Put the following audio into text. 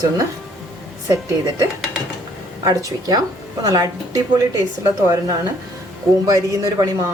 ഒന്ന് സെറ്റ് ചെയ്തിട്ട് അടച്ചു വയ്ക്കാം. അപ്പോൾ നല്ല അടിപൊളി ടേസ്റ്റുള്ള തോരനാണ്. കൂമ്പ് അരിയുന്നൊരു പണി.